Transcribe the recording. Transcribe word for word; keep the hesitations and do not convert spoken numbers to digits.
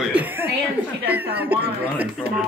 And she does uh, wine. Running from.